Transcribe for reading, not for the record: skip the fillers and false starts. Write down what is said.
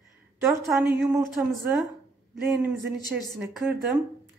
4 tane yumurtamızı leğenimizin içerisine kırdım.